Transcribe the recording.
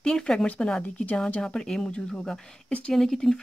तीन फ्रेगमेंट्स बना देगी जहाँ जहाँ पर ए मौजूद होगा। इस डीएनए की तीन।